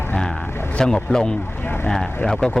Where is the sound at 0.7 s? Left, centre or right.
Centre.